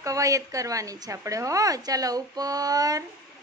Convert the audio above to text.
કવાયત કરવાની છે આપણે હો. ચાલો ઉપર.